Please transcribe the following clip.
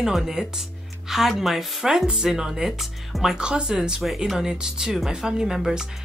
On it, had my friends in on it, my cousins were in on it too, my family members.